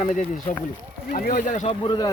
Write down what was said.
আমি দিয়ে দিয়েছি সবগুলি। আমি ওই জায়গায় সব মুরুদের।